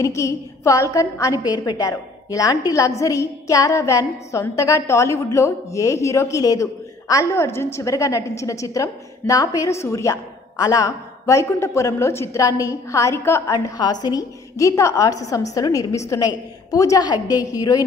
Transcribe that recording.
దీనికి ఫాల్కన్ అని పేరు పెట్టారు. ఇలాంటి లగ్జరీ క్యారావాన్ సొంతగా టాలీవుడ్లో ఏ హీరోకి లేదు. అల్లు అర్జున్ చివరిగా నటించిన చిత్రం నా పేరు సూర్య. అల వైకుంఠపురములో చిత్రాన్ని హారిక అండ్ హాసిని, గీతా ఆర్ట్స్ సంస్థలు నిర్మిస్తున్నాయి. పూజా హెగ్డే హీరోయిన్.